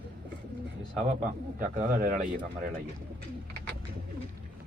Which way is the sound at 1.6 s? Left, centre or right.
Right.